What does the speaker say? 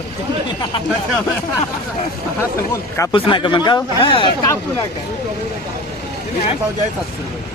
कापूस नका पण का हो? पाव आहे 700 रुपये.